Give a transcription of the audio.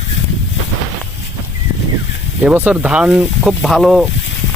এবছর ধান খুব ভালো।